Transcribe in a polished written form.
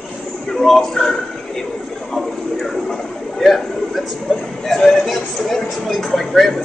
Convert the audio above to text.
We were also able to come up with the Harry Potter. Yeah, that's okay. Yeah. So that explains why Grandma.